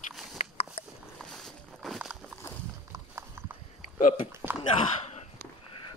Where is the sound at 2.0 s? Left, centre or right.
Centre.